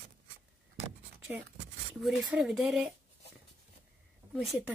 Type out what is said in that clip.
Cioè, vi vorrei fare vedere come si attacca.